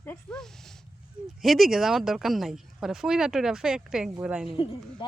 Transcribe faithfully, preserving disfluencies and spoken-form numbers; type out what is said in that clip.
এদিকে যাওয়ার দরকার নাই, পরে ফইরা টইরা ফেক টেক বলাই নি।